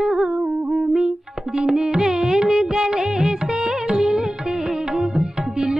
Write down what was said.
में दिन रैन गले से मिलते हैं, दिल।